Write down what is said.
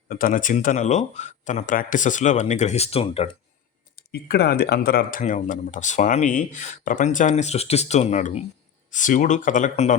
తన చింతనలో, తన ప్రాక్టీసెస్లో అవన్నీ గ్రహిస్తూ ఉంటాడు. ఇక్కడ అది అంతరార్థంగా ఉందన్నమాట. స్వామి ప్రపంచాన్ని సృష్టిస్తూ ఉన్నాడు, శివుడు కదలకుండా.